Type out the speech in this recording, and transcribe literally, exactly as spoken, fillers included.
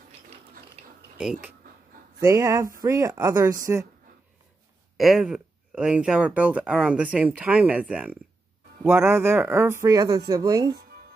Incorporated. They have three other siblings that were built around the same time as them. What are their three other siblings?